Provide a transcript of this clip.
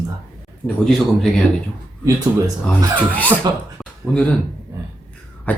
근데 어디서 검색해야 되죠? 유튜브에서. 아, 유튜브에서. 오늘은 네.